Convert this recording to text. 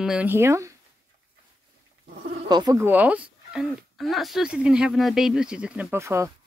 Moon here. Both are girls. And I'm not sure if she's going to have another baby or she's just going to birth her.